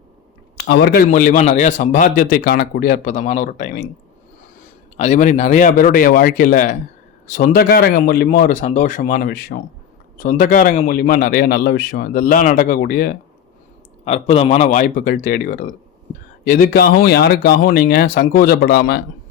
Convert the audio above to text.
அவர்கள் மூலியமாக நிறையா சம்பாத்தியத்தை காணக்கூடிய அற்புதமான ஒரு டைமிங். அதே மாதிரி நிறையா பேருடைய வாழ்க்கையில் சொந்தக்காரங்க மூலியமாக ஒரு சந்தோஷமான விஷயம், சொந்தக்காரங்க மூலியமாக நிறைய நல்ல விஷயம், இதெல்லாம் நடக்கக்கூடிய அற்புதமான வாய்ப்புகள் தேடி வருது. எதுக்காகவும் யாருக்காகவும் நீங்கள் சங்கோஜப்படாமல்.